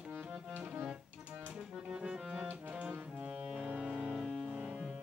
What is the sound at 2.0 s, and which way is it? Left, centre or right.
Music, centre.